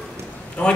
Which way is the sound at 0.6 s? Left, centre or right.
Centre.